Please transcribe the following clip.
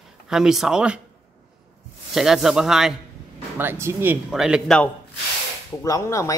26 này. Chạy ra giờ 32, mà lại 9.000, còn đây lệch đầu. Cục nóng là máy.